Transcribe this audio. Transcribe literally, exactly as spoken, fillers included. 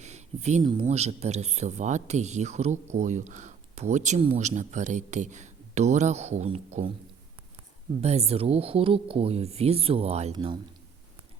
Він може пересувати їх рукою. Потім можна перейти до рахунку. Без руху рукою візуально.